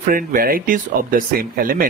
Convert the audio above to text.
Different varieties of the same element.